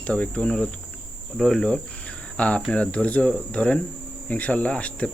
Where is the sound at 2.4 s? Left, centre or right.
Centre.